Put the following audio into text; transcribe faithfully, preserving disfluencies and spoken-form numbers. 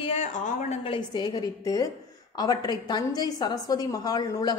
ஆவணங்களை சேகரித்து அவற்றை தஞ்சை சரஸ்வதி மகால் நூலக.